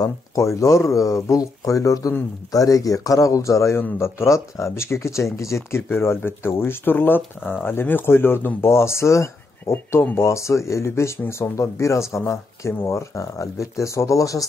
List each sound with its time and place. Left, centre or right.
0.4 s speech: left